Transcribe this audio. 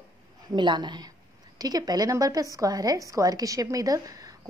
मिलाना है। ठीक है, पहले नंबर पे स्क्वायर है, स्क्वायर की शेप में इधर।